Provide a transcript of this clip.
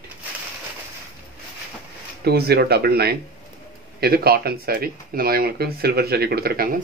2099. இது cotton saree. இந்த மாதிரி உங்களுக்கு சில்வர் ஜரி கொடுத்துருக்காங்க.